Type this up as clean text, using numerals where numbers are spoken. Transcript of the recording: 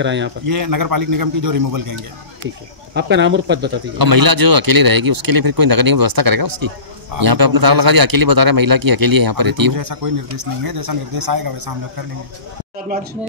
रहा है यहाँ पर? ये नगर पालिक निगम की जो रिमूवल गैंग है। ठीक है, आपका नाम और पद बता दीजिए। और महिला जो अकेली रहेगी उसके लिए फिर कोई नगर निगम व्यवस्था करेगा उसकी? यहाँ पे आपने ताला लगा दिया, अकेली बता रहे हैं महिला की अकेली यहाँ पर रहती है। ऐसा कोई निर्देश नहीं है, जैसा निर्देश आएगा वैसा हम लोग कर लेंगे।